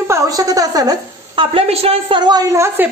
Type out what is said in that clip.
पाहू शकत असालच आपल्या मिश्रणात सर्व ऑइल हा.